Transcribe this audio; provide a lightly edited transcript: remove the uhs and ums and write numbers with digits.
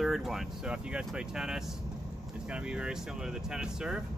Third one. So if you guys play tennis, it's going to be very similar to the tennis serve.